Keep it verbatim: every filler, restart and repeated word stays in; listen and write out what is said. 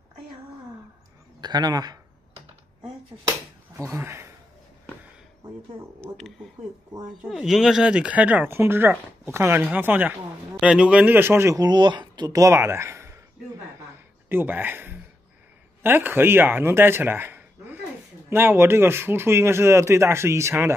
哎呀，开了吗？哎，这是我看，我一会我都不会关，这应该是还得开这儿，控制这儿。我看看，你还放下。哎，牛哥，那个烧水葫芦多多瓦的？六百吧。六百，还可以啊，能带起来。能带起来。那我这个输出应该是最大是一千的。